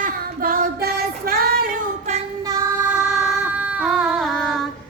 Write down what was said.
ಬೌದ್ಧ ಸ್ವರೂಪನ್ನ.